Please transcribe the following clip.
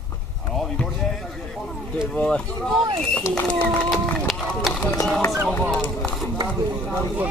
Ano, výborně, takže Ty vole.